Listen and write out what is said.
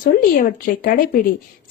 சொல்லியவற்றை கடைபிடி.